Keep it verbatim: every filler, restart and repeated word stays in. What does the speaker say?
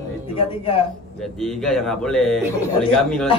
Tiga tiga. Tiga tiga yang nggak boleh. Poligami kalau.